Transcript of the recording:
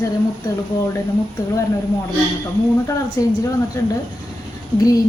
ചെറിയ മുത്തുകൾ, ഗോൾഡിന്റെ മുത്തുകൾ വരുന്ന ഒരു മോഡലാണ് കേട്ടോ. മൂന്ന് കളർ ചേഞ്ചിൽ വന്നിട്ടുണ്ട്. ഗ്രീൻ.